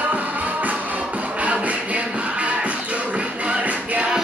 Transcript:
I'll get him high, show him what I got.